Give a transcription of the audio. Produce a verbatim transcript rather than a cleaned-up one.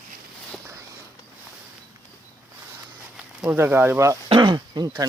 Burada galiba internet.